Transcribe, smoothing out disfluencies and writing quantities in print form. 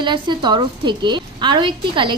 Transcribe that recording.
জুয়েলার্সের তরফ থেকে আরও একটি।